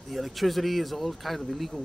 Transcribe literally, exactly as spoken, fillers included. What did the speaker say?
The electricity is all kind of illegal.